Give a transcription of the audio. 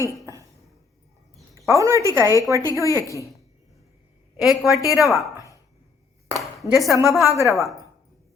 पाऊण वाटी काय, एक वाटी घेऊया की. एक वाटी रवा, म्हणजे समभाग रवा.